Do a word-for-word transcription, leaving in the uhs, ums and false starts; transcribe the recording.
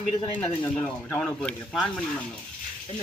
பிரச்சனை என்ன செஞ்சோம் சொல்லுவோம். டவுனுக்கு போய்க்க பிளான் பண்ணிக்கணும் வந்தோம்.